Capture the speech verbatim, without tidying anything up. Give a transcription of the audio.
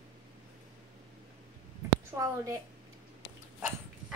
Swallowed it.